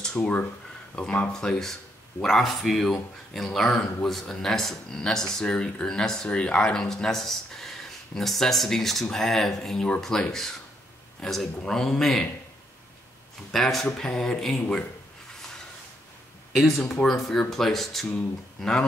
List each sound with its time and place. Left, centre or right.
0.0 s speech: centre
13.5 s speech: centre
16.5 s speech: centre